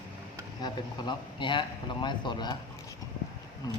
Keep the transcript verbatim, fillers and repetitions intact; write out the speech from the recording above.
เป็นผลนี่ฮะผลไม้สดแล้ว อืม